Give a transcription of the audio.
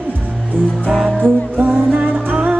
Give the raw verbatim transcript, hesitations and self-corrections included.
Ku takut benar.